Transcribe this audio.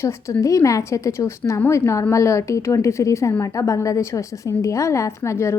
వస్తుంది. మ్యాచ్ అయితే చూస్తున్నాము. ఇది normal T20 series అనమాట. Bangladesh versus India last match జరుగుతుంది.